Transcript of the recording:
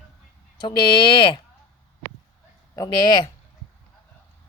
โชคดี โชคดี